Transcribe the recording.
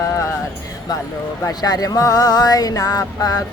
ভালোবাসার ময়না পাখি।